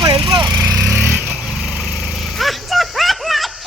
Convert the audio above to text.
వెళ్ళిపో.